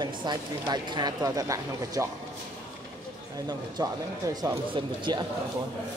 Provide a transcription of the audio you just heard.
និងសាច់គឺដាច់ខាតត្រូវតែដាក់ក្នុងកញ្ចក់ហើយក្នុងកញ្ចក់ហ្នឹងត្រូវសក់ម៉ាស៊ីនត្រជាក់បងប្អូន។